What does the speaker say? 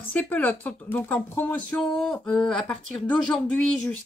Ces pelotes sont donc en promotion à partir d'aujourd'hui jusqu'à